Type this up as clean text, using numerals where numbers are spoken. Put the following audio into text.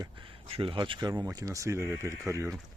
Şöyle haç çıkarma makinesiyle reperi karıyorum.